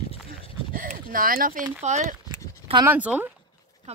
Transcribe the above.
Nein, auf jeden Fall. Kann man summen?